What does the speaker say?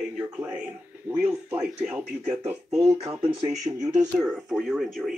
Your claim. We'll fight to help you get the full compensation you deserve for your injury.